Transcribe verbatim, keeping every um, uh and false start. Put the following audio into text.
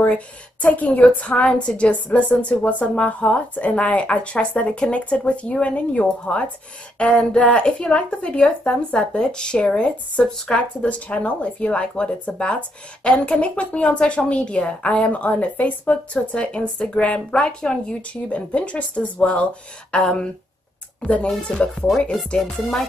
Taking your time to just listen to what's on my heart, and I, I trust that it connected with you and in your heart. And uh, if you like the video, thumbs up it, share it, subscribe to this channel if you like what it's about, and connect with me on social media. I am on Facebook, Twitter, Instagram, right here on YouTube and Pinterest as well. Um, the name to look for is Denton My.